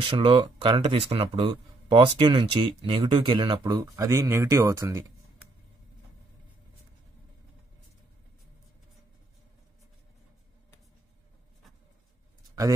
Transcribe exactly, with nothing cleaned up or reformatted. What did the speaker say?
లో కరెంటు తీసుకున్నప్పుడు పాజిటివ్ నుంచి నెగిటివ్కి వెళ్ళినప్పుడు అది నెగిటివ్ అవుతుంది. అదే.